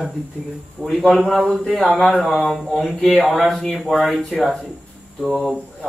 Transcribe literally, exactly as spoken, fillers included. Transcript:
দিক থেকে? পরিকল্পনা বলতে আমার অঙ্কে অনার্স নিয়ে পড়ার ইচ্ছে আছে, তো।